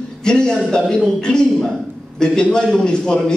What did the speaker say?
Crean también un clima de que no hay uniformidad.